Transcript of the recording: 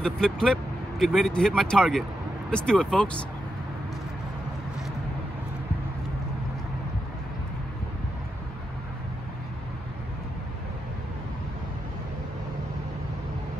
The flip clip, get ready to hit my target. Let's do it, folks.